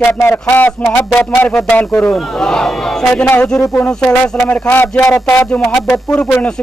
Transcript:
আপনার খাস মহব্বত মারিফত দান করুন। সাইয়েদনা হুজুর পূর্ণ সাল্লাল্লাহু আলাইহি সাল্লামের খাস জিয়ারত তাওয়াজ্জু মহব্বত পুরোপুরি নসিব।